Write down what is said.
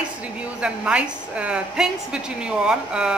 Reviews and nice things between you all.